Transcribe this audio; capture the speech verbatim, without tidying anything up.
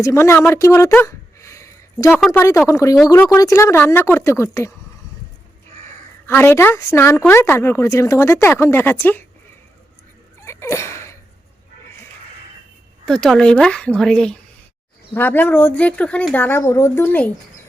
মানে আমার কি বলতো, যখন পারি তখন করি। ওগুলো করেছিলাম রান্না করতে করতে, আর এটা স্নান করে তারপর করেছিলাম। তোমাদের তো এখন দেখাচ্ছি। তো চলো এবার ঘরে যাই। ভাবলাম রোদ্রে একটুখানি দাঁড়াবো, রোদ্দুর নেই।